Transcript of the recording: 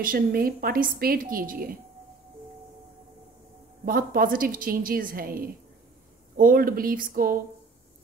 में पार्टिसिपेट कीजिए। बहुत पॉजिटिव चेंजेस हैं ये। ओल्ड बिलीफ्स को।